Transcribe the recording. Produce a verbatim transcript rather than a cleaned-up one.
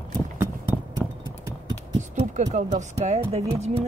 Ступка колдовская до ведьмина.